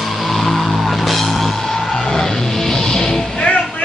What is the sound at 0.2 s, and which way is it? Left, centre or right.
Music, centre.